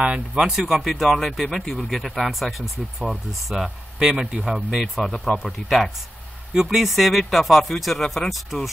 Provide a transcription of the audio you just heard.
And once you complete the online payment, you will get a transaction slip for this payment you have made for the property tax. You please save it for future reference to